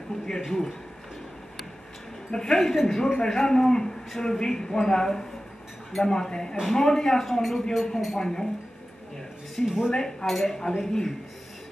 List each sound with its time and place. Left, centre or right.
0.5 s a man's voice: centre
2.3 s a man's voice: centre
9.6 s speech: left
9.9 s a man's voice: centre